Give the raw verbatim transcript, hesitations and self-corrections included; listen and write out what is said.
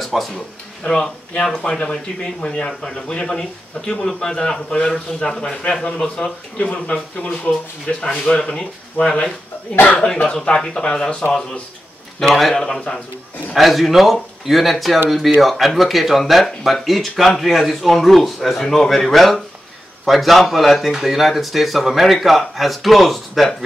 As possible. र यहाँको पोइन्टलाई मैले टिपेँ, मैले यहाँको पोइन्टलाई बुझेँ पनि। र त्यो मुलुकमा जहाँ आफ्नो परिवारहरू छन्, जहाँ तपाईँले प्रयास गर्नुभएको छ, त्यो मुलुकमा, त्यो मुलुकको देशमा हामी गएर पनि उहाँहरूलाई इन्करेज पनि गर्छौँ ताकि तपाईँहरूलाई जान सहज होस्। No, I- यहाँलाई भन्न चाहन्छु। As you know, U N H C R will be your advocate on that, but each country has its own rules, as you know very well. For example, I think the United States of America has closed that.